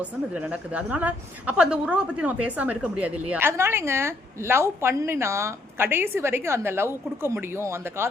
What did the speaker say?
இதுல நடக்குது. அதனால அப்ப அந்த உறவை பத்தி நம்ம பேசாம இருக்க முடியாது இல்லையா? அதனாலங்க லவ் பண்ணுனா கடைசி வரைக்கும் அந்த லவ் கொடுக்க முடியும், அந்த காதல்.